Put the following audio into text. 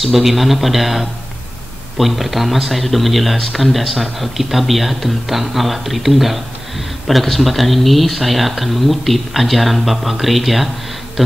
Sebagaimana pada poin pertama saya sudah menjelaskan dasar Alkitabiah tentang Allah Tritunggal. Pada kesempatan ini saya akan mengutip ajaran Bapa Gereja.